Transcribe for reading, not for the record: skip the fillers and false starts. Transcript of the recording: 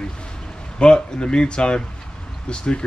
But in the meantime, the sticker.